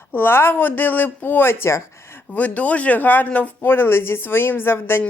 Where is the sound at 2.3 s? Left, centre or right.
Centre.